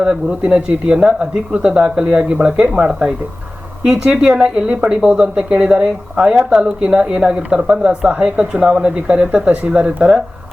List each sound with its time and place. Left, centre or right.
0.0 s a woman's voice: right